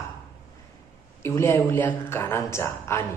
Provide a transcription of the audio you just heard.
इवल्या इवल्या कानांचा आणि.